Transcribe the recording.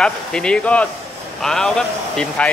ครับทีนี้ก็เอาครับทีมไทย